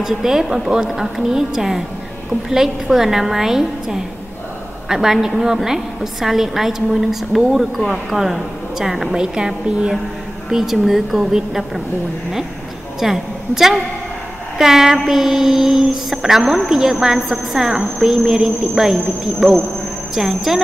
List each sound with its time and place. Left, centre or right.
0.0 s a woman's voice: centre
9.1 s speech: centre
10.5 s a woman's voice: centre
13.0 s a woman's voice: centre